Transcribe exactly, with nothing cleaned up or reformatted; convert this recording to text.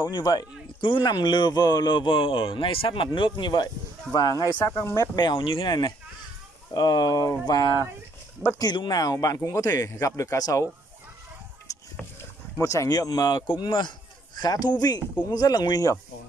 Như vậy, cứ nằm lờ vờ lờ vờ ở ngay sát mặt nước như vậy và ngay sát các mép bèo như thế này này. Ờ, và bất kỳ lúc nào bạn cũng có thể gặp được cá sấu. Một trải nghiệm cũng khá thú vị, cũng rất là nguy hiểm.